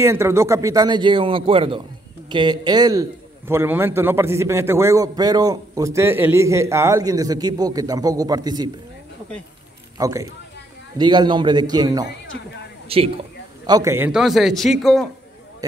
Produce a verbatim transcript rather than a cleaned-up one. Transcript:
Entre los dos capitanes llega a un acuerdo, que él por el momento no participe en este juego, pero usted elige a alguien de su equipo que tampoco participe. Ok. Ok. Diga el nombre de quien no. Chico. Chico. Ok, entonces Chico.